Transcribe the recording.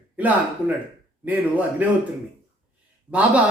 ఇలా అనుకున్నాడు, నేను అగ్నిహోత్రిని. బాబా.